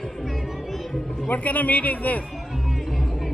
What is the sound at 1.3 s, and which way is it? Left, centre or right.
Speech, left.